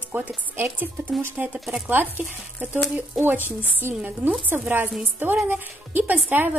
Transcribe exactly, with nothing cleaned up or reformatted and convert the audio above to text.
Kotex Active, потому что это прокладки, которые очень сильно гнутся в разные стороны и подстраиваются.